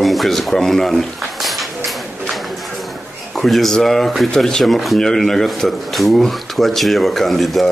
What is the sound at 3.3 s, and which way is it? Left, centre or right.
Speech, centre.